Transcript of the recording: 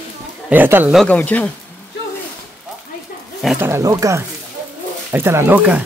Ahí está la loca, muchacha. Ahí está la loca. Ahí está la loca.